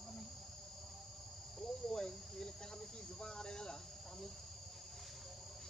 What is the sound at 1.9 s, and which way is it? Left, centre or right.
Cricket, left.